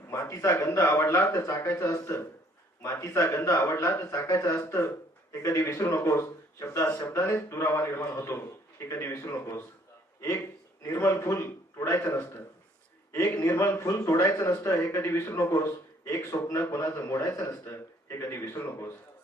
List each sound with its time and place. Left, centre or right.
0.1 s speech: left
10.9 s speech: left
13.2 s speech: left